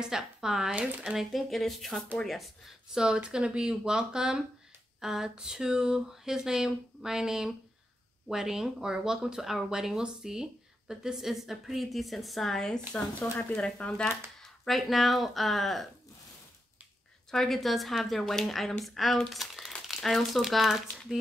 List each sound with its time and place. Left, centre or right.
0.0 s speech: centre
2.9 s speech: centre
13.6 s speech: left
14.7 s speech: centre
17.3 s speech: centre